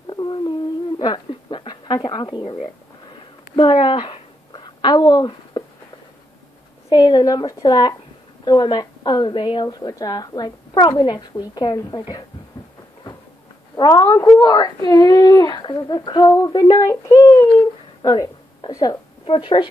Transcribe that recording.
No, I don't think you're weird. But I will say the numbers to that in one of my other videos, which like probably next weekend. Like, we're all in quarantine because of the COVID-19. Okay, so for Trish.